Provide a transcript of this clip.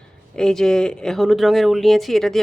এই যে হলুদ রঙের উল নিয়েছি, এটা দিয়ে।